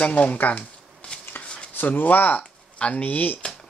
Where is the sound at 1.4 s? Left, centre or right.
Left.